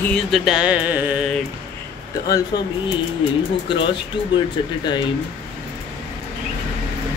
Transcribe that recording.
He is the dad, the alpha male who crossed two birds at a time.